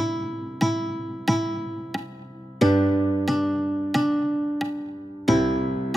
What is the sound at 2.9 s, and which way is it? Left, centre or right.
Music, centre.